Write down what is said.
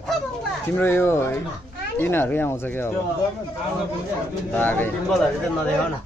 तिम्रो यो यिनीहरू आउँछ क्या अब दागै। पिम्पलहरू चाहिँ नदेखाउ न।